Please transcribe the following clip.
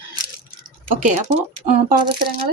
Okay, അപ്പോൾ പാദസരങ്ങൾ.